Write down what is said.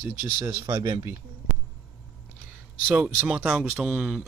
It just says 5 MP. So, sa mga taong gustong